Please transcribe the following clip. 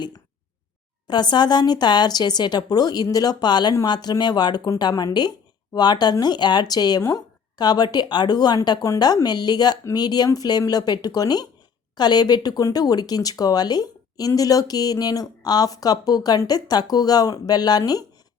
ప్రసాదాన్ని తయారు చేసేటప్పుడు ఇందులో పాలను మాత్రమే వాడుకుంటామండి, వాటర్ను యాడ్ చేయము. కాబట్టి అడుగు అంటకుండా మెల్లిగా మీడియం ఫ్లేమ్లో పెట్టుకొని కలియబెట్టుకుంటూ ఉడికించుకోవాలి. ఇందులోకి నేను హాఫ్ కప్పు కంటే తక్కువగా బెల్లాన్ని